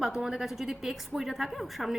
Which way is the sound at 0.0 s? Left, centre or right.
Centre.